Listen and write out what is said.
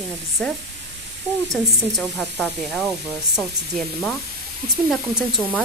بزاف وتنستمتعوا بهذه الطبيعة وبالصوت ديال الماء. نتمنىكم نتوما.